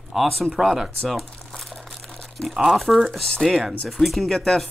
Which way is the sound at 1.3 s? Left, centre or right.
Centre.